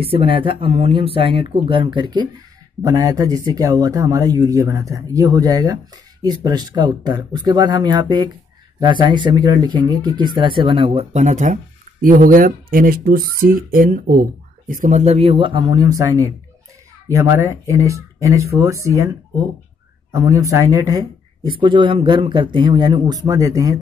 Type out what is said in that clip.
किससे बनाया था? अमोनियम साइनेट को गर्म करके बनाया था, जिससे क्या हुआ था, हमारा यूरिया बना था। ये हो जाएगा इस प्रश्न का उत्तर। उसके बाद हम यहाँ पे एक रासायनिक समीकरण लिखेंगे कि किस तरह से बना था। ये हो गया NH2CNO, इसका मतलब ये हुआ अमोनियम साइनेट। ये हमारा NH4CNO ammonium cyanate है। इसको जो हम गर्म करते हैं यानी ऊष्मा देते हैं।